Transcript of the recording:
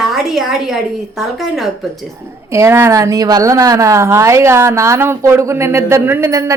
ఆడి ఆడి ఆడి తలకాయ నొప్పి వచ్చేసింది. ఏ నాన్న, నీ వల్ల నాన్న హాయిగా నానమ్మ పడుకుని నిన్న ఇద్దరు నుండి నిన్న.